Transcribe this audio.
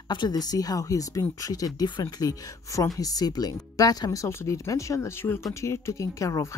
after they see how he is being treated differently from his siblings. But Hamisa also did mention that she will continue taking care of her